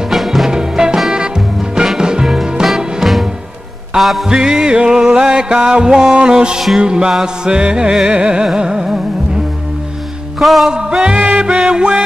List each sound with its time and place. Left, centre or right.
0.1 s music: centre
0.5 s music: centre
2.0 s music: centre
2.6 s music: centre
4.3 s music: centre
10.4 s music: centre
10.7 s music: centre